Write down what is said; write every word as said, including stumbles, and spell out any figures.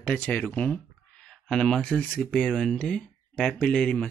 Attach ஆகிருக்கும். அந்த மசில்ஸுக்கு பேர் வந்து பேப்பிலரி மசில்.